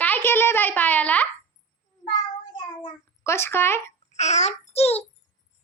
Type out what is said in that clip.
काय केलंय बाई पायाला? कश काय?